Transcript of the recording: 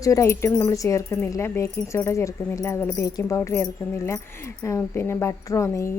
ഒരു ഐറ്റം നമ്മൾ ചേർക്കുന്നില്ല. ബേക്കിംഗ് സോഡ ചേർക്കുന്നില്ല, അതുപോലെ ബേക്കിംഗ് പൗഡർ ചേർക്കുന്നില്ല, പിന്നെ ബട്ടറോ നെയ്യോ.